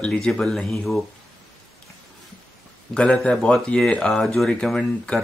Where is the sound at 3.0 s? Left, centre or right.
Centre.